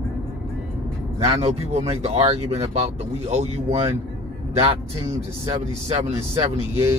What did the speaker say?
Now, I know people make the argument about the We Owe You One Doc teams at 77 and 78.